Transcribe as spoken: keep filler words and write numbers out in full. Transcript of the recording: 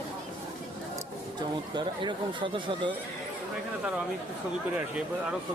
চমৎকার, এরকম শত শত। তোমরা এখানে দাঁড়াও, আমি একটু ছবি করে আসি, এরপর আরো ছবি।